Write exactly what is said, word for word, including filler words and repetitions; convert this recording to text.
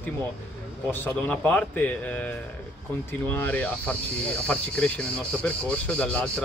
Possa da una parte eh, continuare a farci, a farci crescere nel nostro percorso e dall'altra.